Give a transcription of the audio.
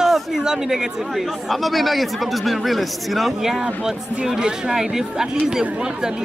Oh, please don't be negative, please. I'm not being negative, I'm just being realist, you know? Yeah, but still they tried. At least they worked on it.